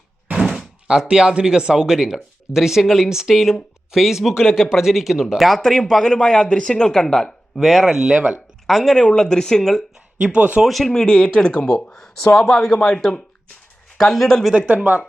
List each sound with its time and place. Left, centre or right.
0.9 s speech: centre
8.0 s speech: right
8.6 s speech: centre
10.2 s speech: right
10.6 s speech: centre
11.0 s speech: centre